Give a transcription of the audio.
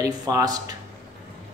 Very fast.